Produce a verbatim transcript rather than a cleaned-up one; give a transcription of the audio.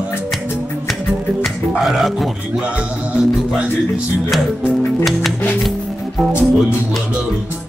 Arákùnrin wa tó fàyè yìí sílẹ̀. Olúwa Ọlọ́run.